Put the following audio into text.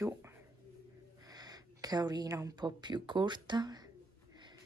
Carina, un po' più corta.